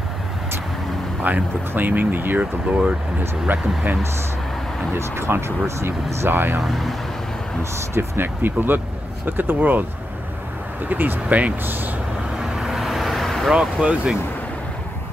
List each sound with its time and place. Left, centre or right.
1.3 s speech: right
3.5 s speech: right
4.9 s speech: right
6.7 s speech: centre
7.9 s speech: right
8.4 s speech: right
10.9 s speech: right
12.4 s vehicle: centre
13.5 s speech: centre